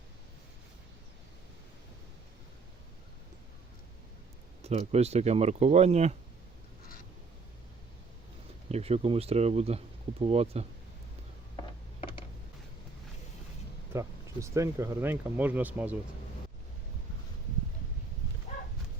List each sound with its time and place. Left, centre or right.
4.6 s speech: right
8.7 s speech: right
13.9 s speech: centre